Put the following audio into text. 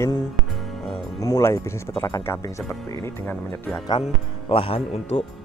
Ingin memulai bisnis peternakan kambing seperti ini dengan menyediakan lahan untuk